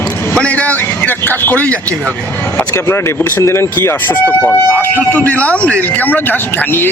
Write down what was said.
মানে এরা এরা কাজ করেই যাচ্ছে এভাবে। আজকে আপনারা ডেপুটেশন দিলেন, কি আশ্বস্ত করেন? আশ্বস্ত দিলাম রেলকে, আমরা জাস্ট জানিয়ে।